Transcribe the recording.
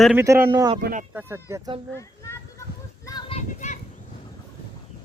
तर मित्रांनो, आपण आता सध्या चाललो.